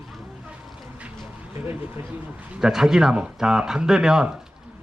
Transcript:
자, 자귀나무. 자, 밤 되면.